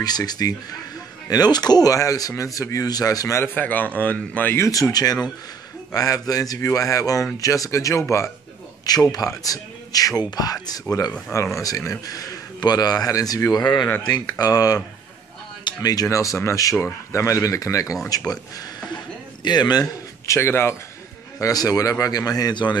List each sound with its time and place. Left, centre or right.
0.0 s speech: left
3.4 s a man's voice: left
4.6 s speech: left
8.8 s speech: left
19.4 s speech: left
20.2 s speech: left
21.4 s speech: left